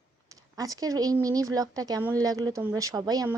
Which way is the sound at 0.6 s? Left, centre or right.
Centre.